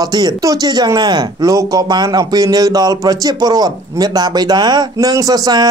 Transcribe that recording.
ទៀត។ ទោះជាយ៉ាងណា លោកក៏បានអំពាវនាវដល់ប្រជាពលរដ្ឋ មាតាបិតា និងសិស្សា